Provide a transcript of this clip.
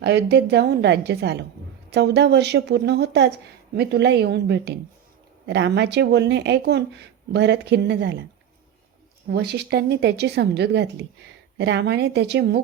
अयोध्येत जाऊन राज्य चालव. 14 वर्ष पूर्ण होताच मी तुला येऊन भेटेन. रामाचे बोलणे ऐकून भरत खिन्न झाला. वशिष्ठांनी त्याची समजूत घातली. रामाने त्याचे मुख.